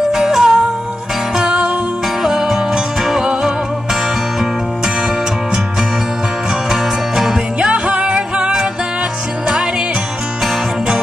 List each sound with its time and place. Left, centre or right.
0.1 s music: centre
6.7 s music: centre
7.6 s music: centre